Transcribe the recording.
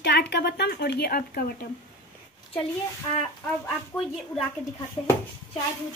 Start का button और ये अप का बटन। चलिए अब आपको ये उड़ा के दिखाते हैं। चार्ज हो।